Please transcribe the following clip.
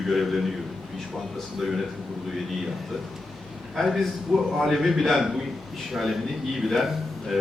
Görevlerini yürüttü. İş Bankası'nda yönetim kurulu üyeliği yaptı. Yani biz bu alemi bilen, bu iş alemini iyi bilen